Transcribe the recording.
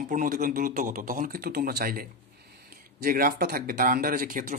সম্পূর্ণ অতিক্রম দূরত্ব কত, তখন কিন্তু তোমরা চাইলে যে গ্রাফটা থাকবে তার আন্ডারে যে ক্ষেত্র।